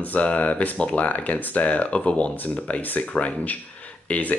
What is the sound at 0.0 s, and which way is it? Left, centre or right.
Speech, left.